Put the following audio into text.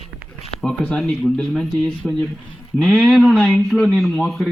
ఒక్కసారి నీ గుండెల మీద చేసుకొని చెప్పి, నేను నా ఇంట్లో నేను మోకరి.